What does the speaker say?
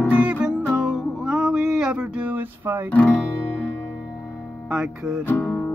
Even though all we ever do is fight, I could.